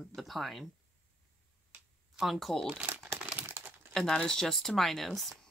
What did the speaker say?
The pine on cold. And that is just to my nose.